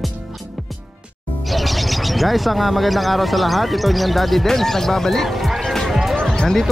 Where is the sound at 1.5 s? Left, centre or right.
Centre.